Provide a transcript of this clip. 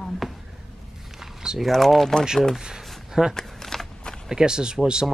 So you got all a bunch of, I guess this was someone.